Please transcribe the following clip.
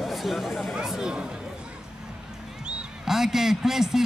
Anche questi.